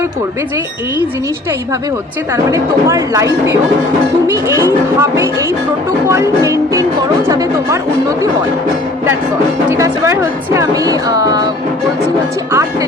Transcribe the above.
করবে যে এই জিনিসটা এইভাবে হচ্ছে, তার মানে তোমার লাইফেও তুমি এইভাবে এই প্রোটোকল মেনটেন করো যাতে তোমার উন্নতি হয়। That's all, ঠিক আছে? এবার হচ্ছে আমি বলছি হচ্ছে আর্ট।